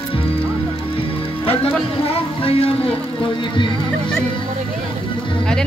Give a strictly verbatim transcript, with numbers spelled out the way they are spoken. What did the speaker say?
Adi.